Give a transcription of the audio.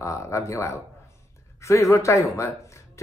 啊，安平来了。所以说，战友们。